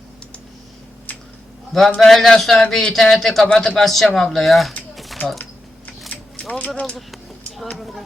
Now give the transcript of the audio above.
Ben böyle sonra bir interneti kapatıp açacağım abla ya. Olur olur. Sorun değil.